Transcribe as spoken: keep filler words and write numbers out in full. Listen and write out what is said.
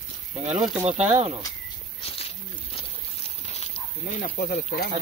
En el último está o no? Si no hay una poza, lo esperamos.